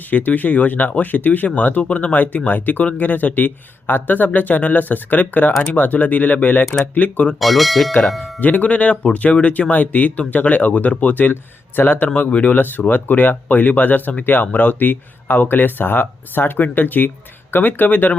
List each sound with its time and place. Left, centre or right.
0.1 s speech: left
7.3 s speech: centre
8.4 s speech: left